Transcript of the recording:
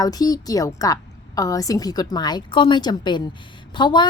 ที่เกี่ยวกับ สิ่งผิดกฎหมายก็ไม่จำเป็น เพราะว่า